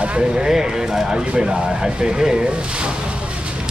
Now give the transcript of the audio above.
海白虾来，阿姨欲来，海白虾。